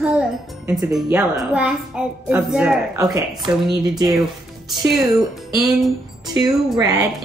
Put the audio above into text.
Color. Into the yellow. Grass and observe. Okay, so we need to do 2 in 2 red.